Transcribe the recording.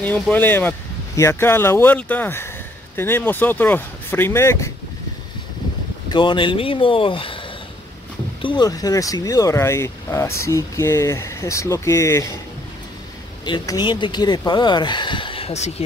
Ningún problema. Y acá a la vuelta tenemos otro Frimec con el mismo tubo recibidor ahí. Así que es lo que el cliente quiere pagar. Así que